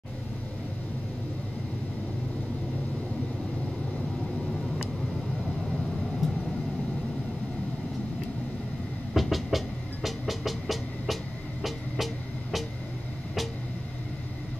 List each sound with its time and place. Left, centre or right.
5.6 s vehicle: centre
9.1 s vehicle: centre
10.0 s music: centre